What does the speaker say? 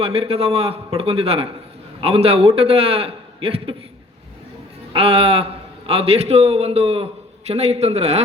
ಅಮೇರಿಕಾದವ ಪಡ್ಕೊಂಡಿದ್ದಾನೆ. ಅವಂದ ಓಟದ ಎಷ್ಟು ಅದು ಎಷ್ಟು ಒಂದು ಕ್ಷಣ ಇತ್ತಂದ್ರೆ.